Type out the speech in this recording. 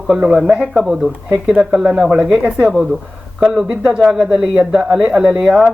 ಕಲ್ಲುಗಳನ್ನು ಹೆಕ್ಕಬಹುದು. ಹೆಕ್ಕಿದ ಕಲ್ಲನ್ನು ಹೊಳೆಗೆ ಎಸೆಯಬಹುದು. ಕಲ್ಲು ಬಿದ್ದ ಜಾಗದಲ್ಲಿ ಎದ್ದ ಅಲೆ ಅಲೆಯಾಗಿ.